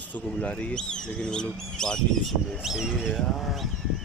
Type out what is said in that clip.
दोस्तों को बुला रही है, लेकिन वो लोग बात ही नहीं सुन रहे। सही है यार।